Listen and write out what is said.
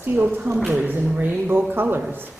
Steel tumblers in rainbow colors.